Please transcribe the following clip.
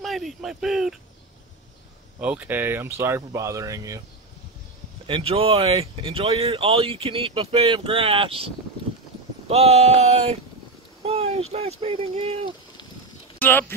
Mighty, my food. Okay, I'm sorry for bothering you. Enjoy. Enjoy your all-you-can-eat buffet of grass. Bye. Bye, it's nice meeting you. Up.